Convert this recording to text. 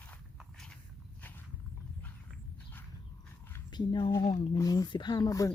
พี่น้องแม่นิ้งสิพามาเบิ่ง